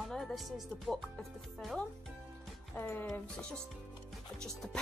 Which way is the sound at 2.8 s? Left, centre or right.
Left.